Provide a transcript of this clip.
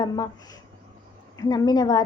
నమ్మిన వారి.